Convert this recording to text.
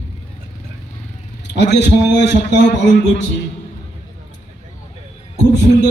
আজকে সমবায় সপ্তাহ পালন করছি। খুব সুন্দর।